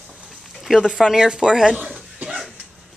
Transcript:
Feel the front of your forehead.